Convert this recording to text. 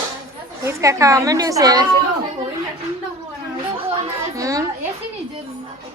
હિંચકા ખાવા માંડ્યું છે.